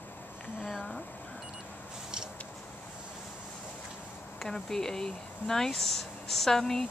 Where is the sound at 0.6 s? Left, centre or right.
Centre.